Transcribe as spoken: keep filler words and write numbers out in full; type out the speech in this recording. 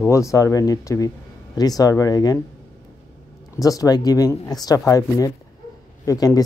Whole survey need to be resurveyed again. Just by giving extra five minutes, you can be.